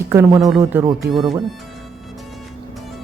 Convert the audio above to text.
Chicken बनवलं होतं रोटीबरोबर.